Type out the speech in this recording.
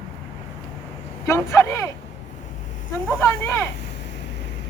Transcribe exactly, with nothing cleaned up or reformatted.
경찰이, 정부관이.